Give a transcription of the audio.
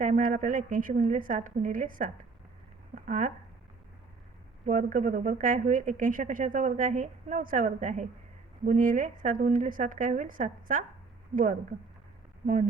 काय मिळालं आपल्याला? 81 गुणिले 7 गुणिले 7. आर वर्ग बरोबर काय होईल? 81 कशाचा वर्ग आहे? 9चा वर्ग आहे. गुणिले 7 गुणिले 7 काय होईल? 7चा वर्ग. म्हणून.